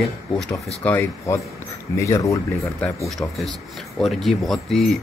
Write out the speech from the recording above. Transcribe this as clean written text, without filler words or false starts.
Post office का एक बहुत major role play करता है पोस्ट ऑफिस, और ये बहुत ही।